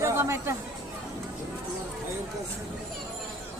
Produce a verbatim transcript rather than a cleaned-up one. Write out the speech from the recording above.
এরকম একটা।